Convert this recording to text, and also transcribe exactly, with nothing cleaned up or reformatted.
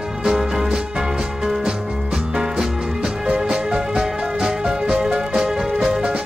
(no speech)